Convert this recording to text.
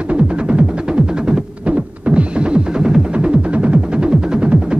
(no speech)